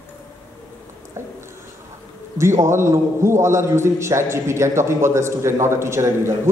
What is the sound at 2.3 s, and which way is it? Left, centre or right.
A man's voice, right.